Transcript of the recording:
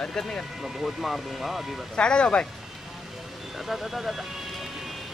हरकत नहीं करना। मैं बहुत मार दूंगा अभी बता। साइड आ जाओ भाई। दादा दादा दादा।